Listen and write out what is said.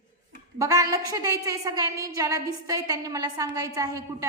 बघा, लक्ष द्यायचंय सगळ्यांनी. ज्याला दिसतंय त्यांनी मला सांगायचं आहे कुठं.